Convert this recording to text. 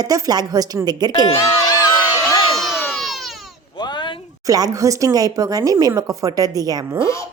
తర్వాత flag hosting దగ్గరికి వెళ్ళాము. ఫ్లాగ్ హోస్టింగ్ అయిపోగానే మేము ఒక ఫోటో దిగాము.